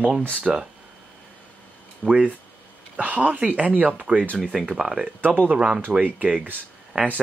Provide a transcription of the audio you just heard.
Monster with hardly any upgrades when you think about it. Double the RAM to 8 gigs,